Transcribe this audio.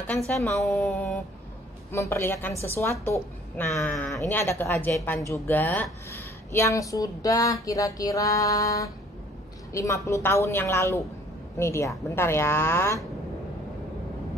Kan saya mau memperlihatkan sesuatu. Nah, ini ada keajaiban juga yang sudah kira-kira 50 tahun yang lalu. Ini dia, bentar ya.